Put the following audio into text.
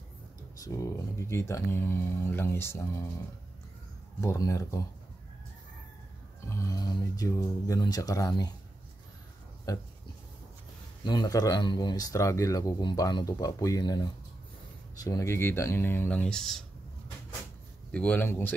So nakikita niyo yung langis ng burner ko. Medyo ganun siya karami. At nung nakaraan kung struggle ako kung paano to paapuyin, ano. So nakikita niyo na yung langis. Di ko alam kung sa